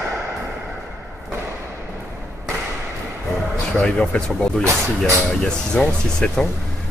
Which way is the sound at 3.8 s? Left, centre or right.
Centre.